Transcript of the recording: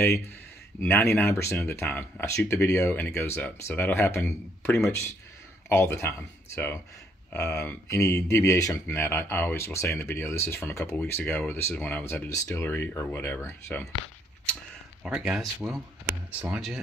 99% of the time. I shoot the video and it goes up. So that'll happen pretty much all the time. So any deviation from that, I always will say in the video, this is from a couple weeks ago, or this is when I was at a distillery or whatever. So, all right, guys. Well, Slàinte